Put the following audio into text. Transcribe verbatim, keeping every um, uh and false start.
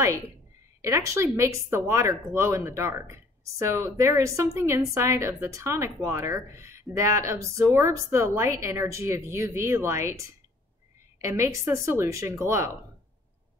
Light, it actually makes the water glow in the dark. So there is something inside of the tonic water that absorbs the light energy of U V light and makes the solution glow.